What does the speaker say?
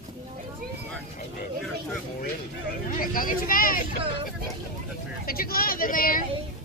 All right, go get your bag. Put your glove in there.